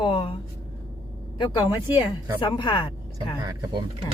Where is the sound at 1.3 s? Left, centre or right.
Centre.